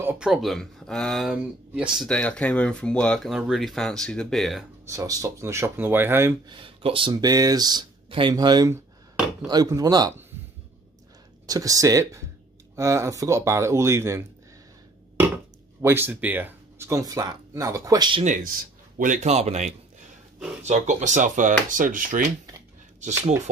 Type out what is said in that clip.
Got a problem. Yesterday I came home from work and I really fancied a beer. So I stopped in the shop on the way home, got some beers, came home and opened one up. Took a sip and forgot about it all evening. Wasted beer. It's gone flat. Now the question is, will it carbonate? So I've got myself a SodaStream. It's a small